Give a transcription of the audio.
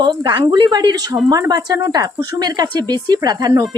গাঙ্গুলি বাড়ির সম্মান বাঁচানোটা কুসুমের কাছে বেশি প্রাধান্য।